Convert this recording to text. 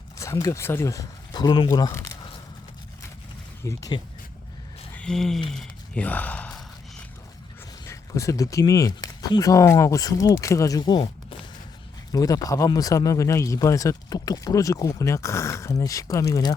삼겹살이 부르는구나. 이렇게. 이야, 벌써 느낌이 풍성하고 수북해가지고 여기다 밥 한번 싸면 그냥 입안에서 뚝뚝 부러지고 그냥 식감이 그냥.